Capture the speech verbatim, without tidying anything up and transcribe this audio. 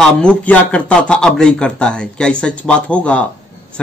Move किया करता था, अब नहीं करता है। क्या ये सच बात होगा?